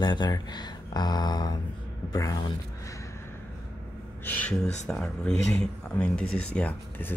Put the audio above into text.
Leather brown shoes that are really, I mean, this is, yeah, this